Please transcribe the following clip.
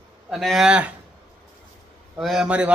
અને હવે અમારી.